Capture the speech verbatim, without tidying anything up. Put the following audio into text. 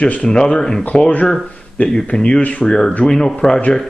Just another enclosure that you can use for your Arduino project.